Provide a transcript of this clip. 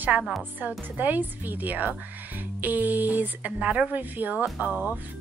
Channel. So today's video is another review of